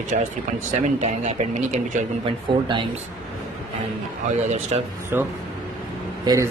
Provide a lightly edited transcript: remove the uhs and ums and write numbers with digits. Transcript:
Charged 3.7 times, iPad mini can be charged 1.4 times, and all the other stuff. So here is